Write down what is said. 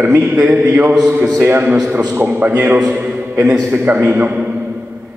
Permite, Dios, que sean nuestros compañeros en este camino.